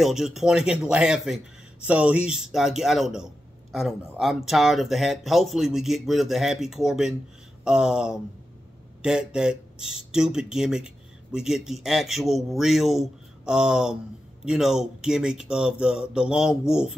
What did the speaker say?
Just pointing and laughing. So he's, I don't know. I don't know. I'm tired of the happy. Hopefully we get rid of the Happy Corbin, that stupid gimmick. We get the actual real, you know, gimmick of the lone wolf.